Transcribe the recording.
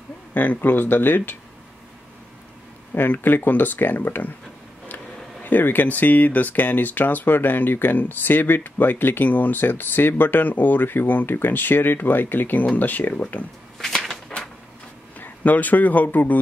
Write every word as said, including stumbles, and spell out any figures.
and close the lid and click on the scan button. Here we can see the scan is transferred, and you can save it by clicking on save button, or if you want you can share it by clicking on the share button. Now I'll show you how to do